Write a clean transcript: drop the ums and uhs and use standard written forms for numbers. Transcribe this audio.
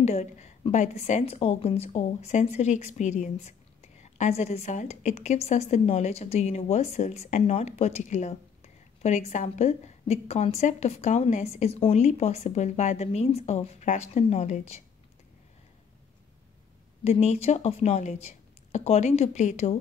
By the sense organs or sensory experience. As a result, it gives us the knowledge of the universals and not particular. For example, the concept of cowness is only possible by the means of rational knowledge. The nature of knowledge. According to Plato,